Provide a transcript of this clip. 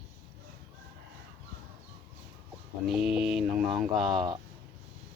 วันนี้น้องๆก็